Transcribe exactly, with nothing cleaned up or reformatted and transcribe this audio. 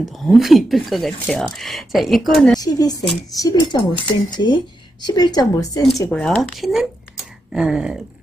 너무 이쁠 것 같아요. 자, 이거는 십이 센티미터, 십일 점 오 센티미터, 십일 점 오 센티미터고요. 키는 어,